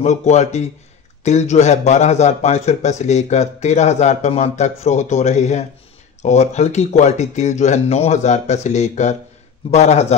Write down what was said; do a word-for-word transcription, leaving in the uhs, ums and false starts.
Quality तिल जो है बारह हज़ार पाँच सौ रुपये से लेकर तेरह हज़ार रुपये मन तक फ़रोख्त हो रहे हैं और हल्की क्वालिटी तिल जो है नौ हज़ार रुपये से लेकर बारह हज़ार।